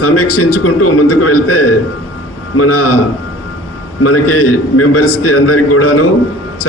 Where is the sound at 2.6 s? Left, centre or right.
Left.